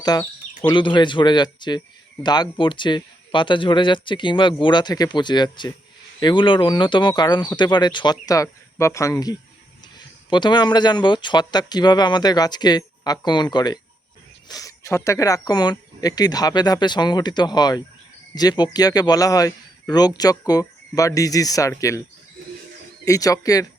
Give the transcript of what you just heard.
পাতা হলুদ হয়ে ঝরে যাচ্ছে, দাগ পড়ছে, পাতা ঝরে যাচ্ছে কিংবা গোড়া থেকে পচে যাচ্ছে। এগুলোর অন্যতম কারণ হতে পারে ছত্রাক বা ফাঙ্গি। প্রথমে আমরা জানব ছত্রাক কীভাবে আমাদের গাছকে আক্রমণ করে। ছত্রাকের আক্রমণ একটি ধাপে ধাপে সংঘটিত হয়, যে প্রক্রিয়াকে বলা হয় রোগচক্র বা ডিজিজ সার্কেল। এই চক্রের।